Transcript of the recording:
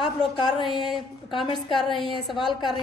आप लोग कर रहे हैं, कमेंट्स कर रहे हैं, सवाल कर रहे हैं।